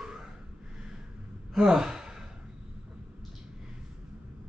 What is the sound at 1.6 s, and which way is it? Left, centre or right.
Speech, centre.